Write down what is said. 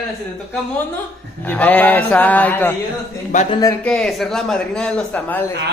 Si le toca mono, y va para los tamales, yo no sé. Va a tener que ser la madrina de los tamales.